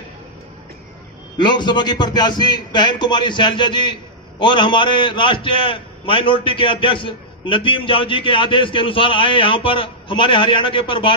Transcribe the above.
लोकसभा की प्रत्याशी बहन कुमारी शैलजा जी और हमारे राष्ट्रीय माइनॉरिटी के अध्यक्ष नदीम जाव जी के आदेश के अनुसार आए यहाँ पर हमारे हरियाणा के प्रभारी।